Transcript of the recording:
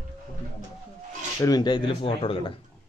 ഒരു മിനിറ്റ്, ഇതിൽ ഫോട്ടോ എടുക്കട്ടെ.